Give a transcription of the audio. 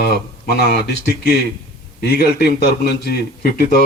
మన డిస్టిక్కి eagle team తరపు నుంచి 50,000.